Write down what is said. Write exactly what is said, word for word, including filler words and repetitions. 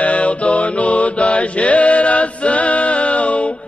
É o dono da geração.